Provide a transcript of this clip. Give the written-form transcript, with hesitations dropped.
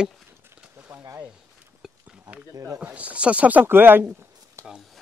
Sắp cưới anh. Không.